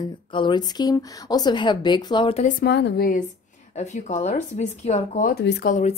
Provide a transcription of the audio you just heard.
Colored scheme. Also we have big flower talisman with a few colors, with QR code, with colored.